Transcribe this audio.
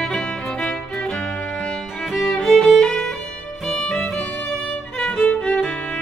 (no speech)